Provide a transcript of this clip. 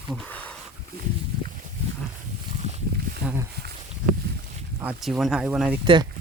হ্যাঁ। আর জীবনে আইব না দেখতে।